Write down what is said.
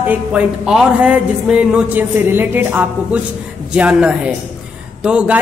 एक पॉइंट और है जिसमें नो चेंज से रिलेटेड आपको कुछ जानना है। तो।